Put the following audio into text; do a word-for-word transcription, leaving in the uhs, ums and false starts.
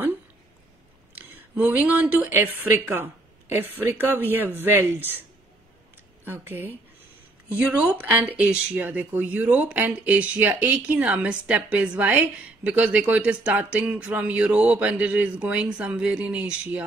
Moving on to Africa. Africa we have velds. Okay. Europe and Asia, देखो Europe and Asia एक ही नाम है steppes. Why? Because देखो it is starting from Europe and it is going somewhere in Asia.